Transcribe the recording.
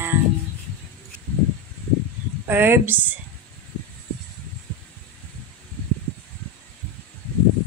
Herbs.